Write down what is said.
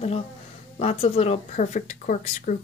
Lots of little perfect corkscrew.